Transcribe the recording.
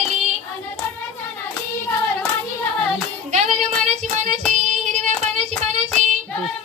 गवर मानाची मानाची, हिरव्या पानाची पानाची.